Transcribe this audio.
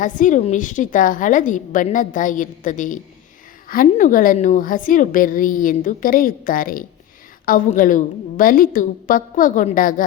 ಹಸಿರು ಮಿಶ್ರಿತ ಹಳದಿ ಬಣ್ಣದ್ದಾಗಿರುತ್ತದೆ. ಹಣ್ಣುಗಳನ್ನು ಹಸಿರು ಬೆರ್ರಿ ಎಂದು ಕರೆಯುತ್ತಾರೆ. ಅವುಗಳು ಬಲಿತು ಪಕ್ವಗೊಂಡಾಗ.